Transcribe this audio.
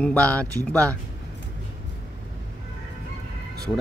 0393. Số